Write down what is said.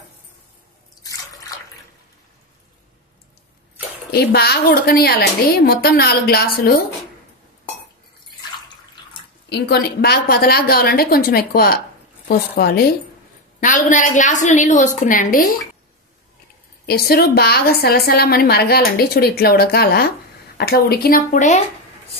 ఇవి బాగా ఉడకనియాలండి. మొత్తం 4 గ్లాసులు. ఇంకొన్ని బాగా పతలాగా కావాలంటే కొంచెం ఎక్కువ పోసుకోవాలి. 4.5 గ్లాసులు నీళ్ళు పోసుకున్నాయండి. ఎసురు బాగా సలసలమని మరగాలండి. చూడు ఇట్లా ఉడకాల. అట్లా ఉడికినప్పుడే.